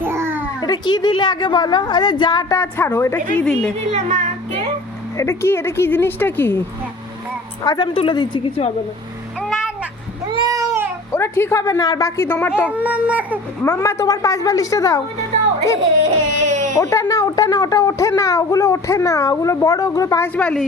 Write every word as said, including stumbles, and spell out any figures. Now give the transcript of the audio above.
এটা কি দিলে আগে বলো? আরে যাটা ছাড়ো, এটা কি দিলে? এটা কি, এটা কি জিনিসটা কি? আচ্ছা আমি তুলে দিচ্ছি, কিছু হবে না, ওটা ঠিক হবে না। আর বাকি তোমার তো মাম্মা, তোমার পাঁচ বালিশটা দাও। ওটা না, ওটা না, ওটা ওঠে না, ওগুলো ওঠে না, ওগুলো বড়, ওগুলো পাশ বালিশ।